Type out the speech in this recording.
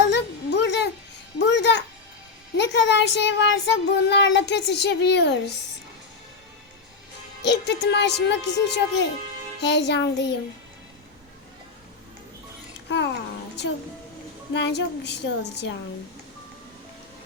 Alıp burada ne kadar şey varsa bunlarla pet açabiliyoruz. İlk petimi açmak için çok heyecanlıyım. Ha, ben çok güçlü olacağım.